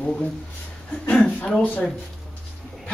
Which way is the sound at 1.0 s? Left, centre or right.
Left.